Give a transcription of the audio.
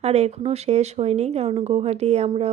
আর এখনও শেষ হয়নি, কারণ গৌহাটি আমরা।